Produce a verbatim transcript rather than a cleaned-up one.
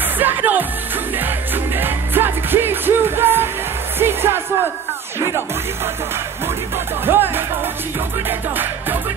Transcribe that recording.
사람 자주 기주가 시차선 밀어.